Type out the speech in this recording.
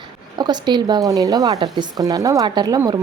ఒక steel బగోనీలో water తీసుకున్నాను. వాటర్లో.